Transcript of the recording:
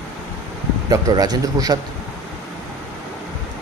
Doctor Rajendra Prasad.